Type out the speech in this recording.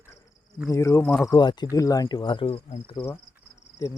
మీరు మాకు అతిథులు లాంటి వారు అంటారు.